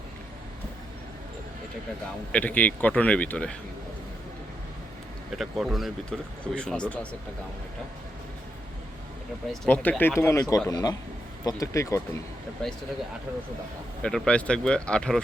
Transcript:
এটা একটা গাউন। এটা কি কটনের ভিতরে? এটা কটনের ভিতরে, খুবই সুন্দর। ফার্স্ট ক্লাস একটা গাউন এটা। এটার প্রাইসটা প্রত্যেকটাই তো মনে হয় কটন না? প্রত্যেকটাই কটন। এটার প্রাইসটা থাকবে 1800 টাকা। এটার প্রাইস থাকবে 1800।